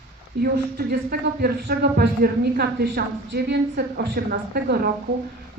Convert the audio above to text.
Już 31 października 1918 roku.